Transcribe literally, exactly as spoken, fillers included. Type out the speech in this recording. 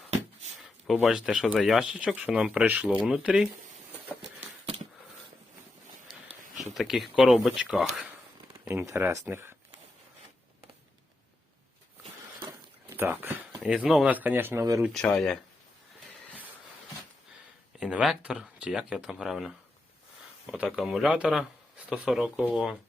Побачите, що за ящичок, що нам прийшло внутрі. Що в таких коробочках інтересних. Так. І знову нас, звісно, виручає інвектор, чи як я там правильно. От акумулятора сто сорокового.